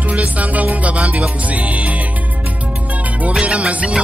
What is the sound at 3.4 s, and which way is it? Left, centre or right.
Music, right.